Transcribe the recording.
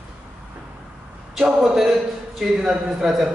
Ce au hotărât cei din administrația